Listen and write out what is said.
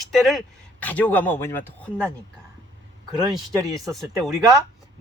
낚싯대를 가지고 가면 어머님한테 혼나니까. 그런 시절이 있었을 때 우리가.